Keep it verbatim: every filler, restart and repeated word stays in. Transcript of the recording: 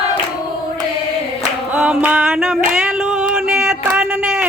ઉડે. મન મેલું ને તનને.